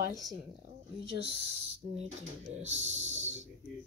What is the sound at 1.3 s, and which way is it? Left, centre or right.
Speech, left.